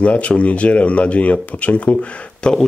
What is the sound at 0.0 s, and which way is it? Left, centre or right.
Speech, left.